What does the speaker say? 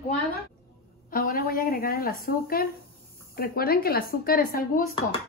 Ahora voy a agregar el azúcar. Recuerden que el azúcar es al gusto.